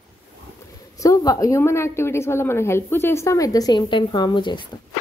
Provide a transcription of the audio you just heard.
So human activities వల్ల మనం help చేస్తాం, at the same time harm చేస్తాం.